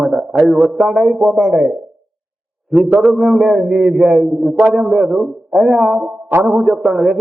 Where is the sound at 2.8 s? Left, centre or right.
Centre.